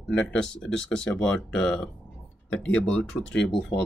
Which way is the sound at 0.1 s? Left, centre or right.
Centre.